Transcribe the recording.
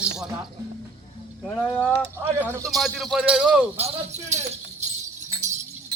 வேணாயா, அடுத்து மாத்திருப்பாரு. யோ.